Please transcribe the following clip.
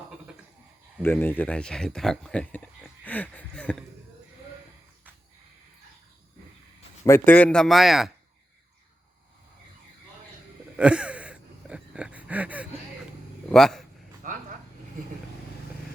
เดือนนี้จะได้ใช้ตังค์ไหม ไม่ตื่นทำไมอ่ะ วะ